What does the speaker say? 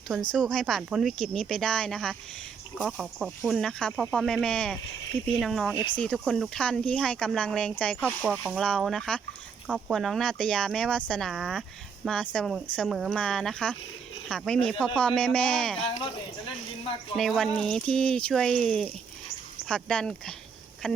ทนสู้ให้ผ่านพ้นวิกฤตนี้ไปได้นะคะ ก็ขอขอบคุณนะคะพ่อพ่อแม่แม่พี่พี่ๆน้องๆ FC ทุกคนทุกท่านที่ให้กำลังแรงใจครอบครัวของเรานะคะ ครอบครัวน้องนาตยาแม่วาสนามาเสมอเสมอมานะคะ หากไม่มีพ่อพ่อแม่แม่ ในวันนี้ที่ช่วย ผลักดัน